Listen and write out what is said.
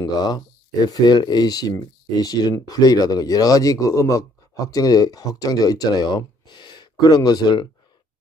FLAC, AC 이런 FLAC라든가 여러 가지 그 음악 확장제가 있잖아요. 그런 것을.